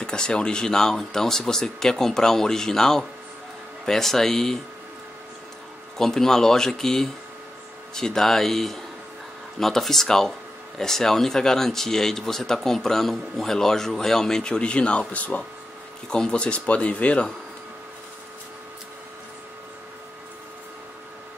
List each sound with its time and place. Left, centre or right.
0.0 s speech: centre
5.9 s speech: centre